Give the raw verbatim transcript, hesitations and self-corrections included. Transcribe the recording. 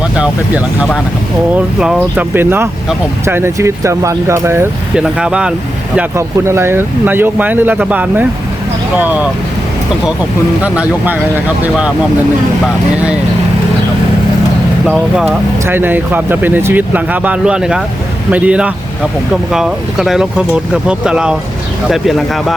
ว่าจะเอาไปเปลี่ยนหลังคาบ้านนะครับ โอ้เราจำเป็นเนาะ ครับผม ใช้ในชีวิตประจำวันก็ไปเปลี่ยนหลังคาบ้าน อยากขอบคุณอะไรนายกไหมหรือรัฐบาลไหม ก็ต้องขอขอบคุณท่านนายกมากเลยนะครับ ที่ว่ามอบเงินหนึ่งหมื่นบาทนี้ให้นะครับ เราก็ใช้ในความจำเป็นในชีวิตหลังคาบ้านรั่วเนี่ยครับไม่ดีเนาะ ครับผม ก็ก็ก็ได้รับผลกระทบแต่เราได้เปลี่ยนหลังคาบ้าน